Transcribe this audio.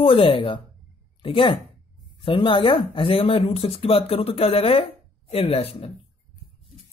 हो जाएगा। ठीक है, समझ में आ गया। ऐसे अगर मैं √6 की बात करूं तो क्या हो जाएगा, ये इरेशनल।